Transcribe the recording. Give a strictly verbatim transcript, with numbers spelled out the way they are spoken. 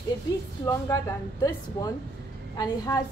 A bit longer than this one, and it has.